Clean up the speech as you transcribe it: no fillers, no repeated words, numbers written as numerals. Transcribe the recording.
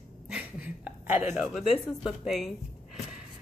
I don't know, but this is the thing.